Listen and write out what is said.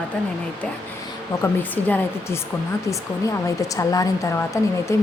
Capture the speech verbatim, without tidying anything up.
నేనైతే ఒక mixie jar అయితే తీసుకున్నా. తీసుకొని అవైతే చల్లారిన తర్వాత నేనైతే.